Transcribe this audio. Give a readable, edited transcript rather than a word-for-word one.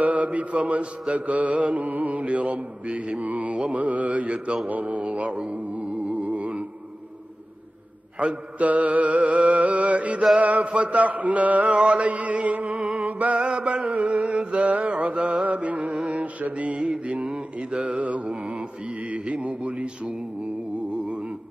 فما استكانوا لربهم وما يتضرعون. حتى إذا فتحنا عليهم بابا ذا عذاب شديد إذا هم فيه مبلسون.